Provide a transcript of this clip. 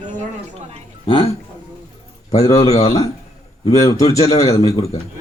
10 రోజులు కావాలా? ఇవే తుడిచేలేవే కదా మీ కొడుకు.